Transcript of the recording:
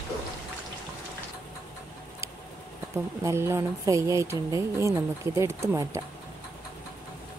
അപ്പം നല്ലോണം ഫ്രൈ ആയിട്ടുണ്ട്. ഇനി നമുക്കിത് എടുത്ത് മാറ്റാം.